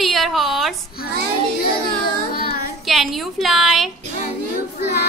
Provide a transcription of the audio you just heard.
Dear horse. Hi dear horse. Can you fly? Can you fly?